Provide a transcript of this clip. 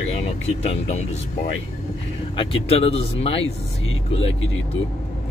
Chegando no quitandão dos boy. A quitanda dos mais ricos daqui de Itu.